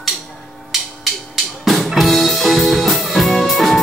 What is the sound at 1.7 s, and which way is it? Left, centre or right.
Music, centre.